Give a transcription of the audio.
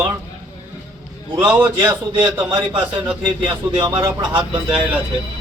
પણ પુરાવો જ્યાં સુધી તમારી પાસે નથી ત્યાં સુધી અમારા પણ હાથ બંધાયેલા છે.